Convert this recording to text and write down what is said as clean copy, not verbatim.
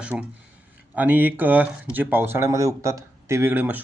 Mushroom आणि एक जे पावसाळ्यामध्ये उगतात ते वेगळे मशरूम.